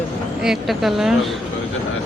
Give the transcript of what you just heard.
একটা কালার।